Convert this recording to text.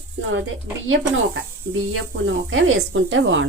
అదే బియ్యపు నూక వేసుకుంటే బాగుంటుంది.